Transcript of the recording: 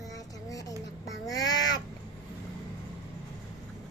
Rasanya enak banget.